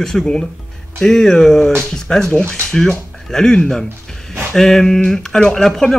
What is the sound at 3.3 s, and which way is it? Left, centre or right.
A man's voice, centre.